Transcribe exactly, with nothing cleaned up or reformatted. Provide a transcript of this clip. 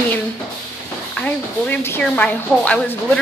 Mean, I've lived here my whole, I was literally